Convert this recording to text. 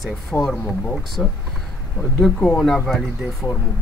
C'est form box. Dès qu'on a validé form.